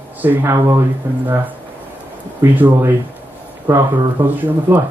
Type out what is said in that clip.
Seeing how well you can redraw the graph of a repository on the fly.